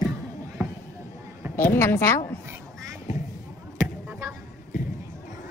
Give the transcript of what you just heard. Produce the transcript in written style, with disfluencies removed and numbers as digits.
Điểm 5-6.